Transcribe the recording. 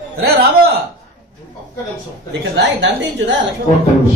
రే రాము, ఇక్కడ దండించుదా లక్ష్మణ్.